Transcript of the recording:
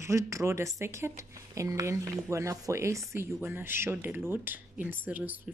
Redraw the circuit, and then you're gonna, for AC, you're gonna show the load in series.